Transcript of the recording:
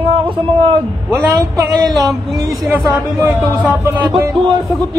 Nga ako sa mga... Wala akong pakialam kung yung sinasabi mo, ito usapan natin. Eh, ba't ko nga sagot?